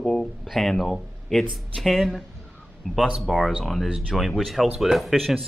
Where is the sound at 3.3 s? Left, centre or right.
Centre.